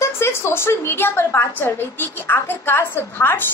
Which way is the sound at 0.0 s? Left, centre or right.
Left.